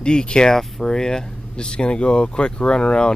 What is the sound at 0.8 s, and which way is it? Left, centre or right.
Speech, centre.